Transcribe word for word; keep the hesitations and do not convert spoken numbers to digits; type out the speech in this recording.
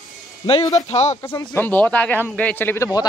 नहीं उधर था कसम से। हम बहुत आगे हम गए चले भी तो बहुत।